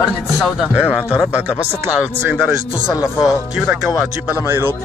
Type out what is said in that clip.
قرنة السوداء. إيه ما انت ربع، انت بس تطلع على 90 درجة توصل لفوق، كيف بدك كوع تجيب بلا ما يقلب؟